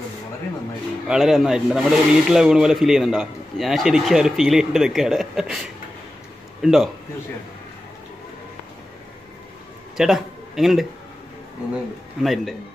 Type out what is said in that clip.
വളരെ നന്നായിട്ടുണ്ട്. വളരെ നന്നായിട്ടുണ്ട്. നമ്മുടെ ഒരു വീട്ടിലെ ഊണ് പോലെ ഫീൽ ചെയ്യുന്നുണ്ടോ? ഞാൻ ശരിക്കും ഒരു ഫീൽ ചെയ്തിട്ട് നിൽക്കുകയാണ്. ഉണ്ടോ? തീർച്ചയായിട്ടും. ചേട്ടാ എങ്ങനെയുണ്ട്? നന്നായിട്ടുണ്ട്.